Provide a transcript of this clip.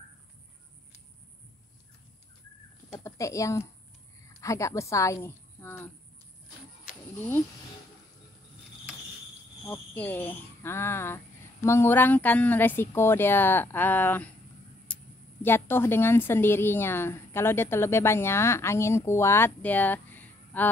Kita petik yang agak besar ini. Ini. Okey. Mengurangkan resiko dia jatuh dengan sendirinya. Kalau dia terlebih banyak, angin kuat, dia.